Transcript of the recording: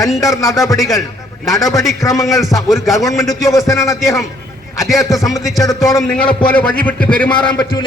Tender നടപടിക്രമങ്ങൾ ഒരു government ഉദ്യോഗസ്ഥനാണ് അദ്ദേഹം. അദ്ദേഹത്തെ സംബന്ധിച്ചിടത്തോളം നിങ്ങളെപ്പോലെ വഴിവിട്ട് പെരുമാറാൻ പറ്റൂല.